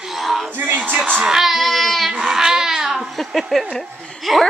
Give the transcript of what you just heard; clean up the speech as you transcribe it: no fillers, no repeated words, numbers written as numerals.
Do the Egyptian. Where